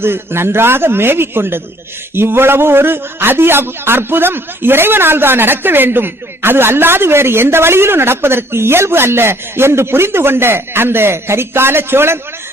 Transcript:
நன்றாக மேவிக்கொண்டது. இவ்வளவு ஒரு அதி அற்புதம் இறைவனால் தான் நடக்க வேண்டும், அது அல்லாது வேறு எந்த வழியிலும் நடப்பதற்கு இயல்பு அல்ல என்று புரிந்து கொண்ட அந்த கரிகால சோழன்.